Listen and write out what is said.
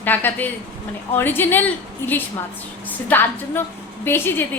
ঢাকাতে মানে অরিজিনাল ইলিশ মাছ, তার জন্য বেশি যেতে।